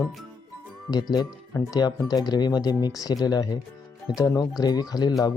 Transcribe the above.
घेतलेत आणि ते आपण त्या ग्रेव्हीमध्ये मिक्स केलेले आहे. मित्रांनो, ग्रेव्ही खाली लागू.